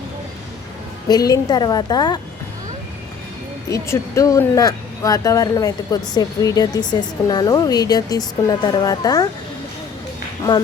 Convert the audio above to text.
వెళ్ళిన తర్వాత ఈ చుట్టూ ఉన్న వాతావరణం అయితే కొద్దిసేపు వీడియో తీసేసుకున్నాను. వీడియో తీసుకున్న తర్వాత మా